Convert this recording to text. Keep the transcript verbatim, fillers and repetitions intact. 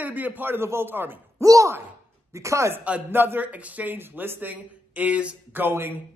To be a part of the Volt Army. Why? Because another exchange listing is going